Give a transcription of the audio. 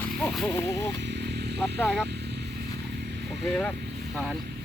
โอ้โห รับได้ครับ โอเคครับ ผ่าน